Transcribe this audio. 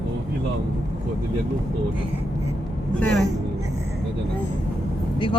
โอ้พี่ลองควรจะเลี้ยงลูกโคน ใช่ไหม น่าจะหนัก นี่ก็